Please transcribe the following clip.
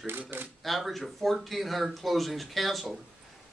With an average of 1,400 closings canceled.